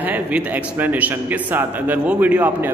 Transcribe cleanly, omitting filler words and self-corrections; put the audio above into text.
है with explanation के साथ। अगर वो वीडियो आपने